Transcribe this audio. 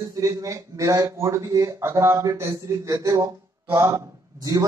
Series में मेरा एक कोड भी है, अगर आप ये टेस्ट सीरीज लेते हो तो आप जीवन।